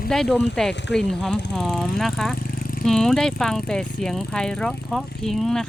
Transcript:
ได้ดมแต่กลิ่นหอมๆนะคะ หูได้ฟังแต่เสียงไพเราะเพราะพริ้งนะคะ